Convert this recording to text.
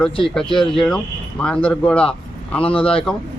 వచ్చి కచేరీ చేయడం మా అందరికి కూడా ఆనందదాయకం.